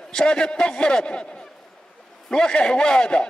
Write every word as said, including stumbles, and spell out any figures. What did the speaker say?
اش غادي تطفرت؟ الواقع هو هذا.